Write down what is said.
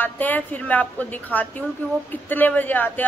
आते हैं, फिर मैं आपको दिखाती हूँ कि वो कितने बजे आते हैं।